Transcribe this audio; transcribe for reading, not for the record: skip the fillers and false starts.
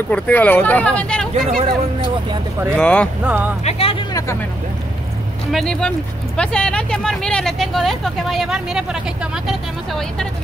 Curtido le botamos. Yo no fuera buen negociante para eso. No. No. Hay que abrirme la cámara. Vení, pues, pase adelante, amor. Mire, le tengo de esto que va a llevar. Mire, por aquí hay tomate, le tenemos cebollita, le tenemos.